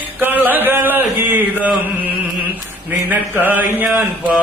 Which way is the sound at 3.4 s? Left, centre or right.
Right.